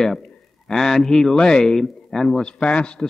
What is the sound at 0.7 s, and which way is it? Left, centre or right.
A man's voice, centre.